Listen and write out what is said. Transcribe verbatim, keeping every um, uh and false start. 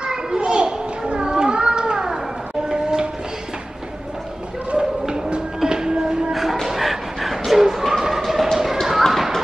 응.